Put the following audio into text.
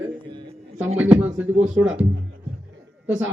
सामान्य माणसाची गोष्ट सोडा. तसं.